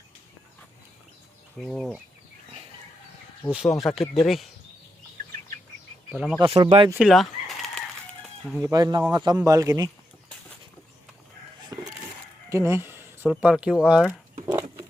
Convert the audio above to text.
So uso ang sakit diri. Para makasurvive sila, ang gipalit na ko nga tambal kini. Kini Sulfur QR.